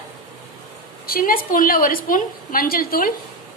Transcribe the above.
சின்ன ஸ்பூன்ல ஒரு ஸ்பூன் மஞ்சள் தூள்.